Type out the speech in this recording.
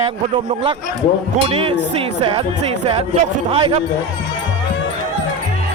งพนมดงรักคู่นี้400,000 400,000ยกสุดท้ายครับ